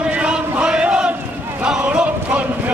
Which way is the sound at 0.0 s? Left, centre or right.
Centre.